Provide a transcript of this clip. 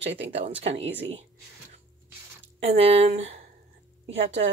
I think that one's kind of easy. And then you have to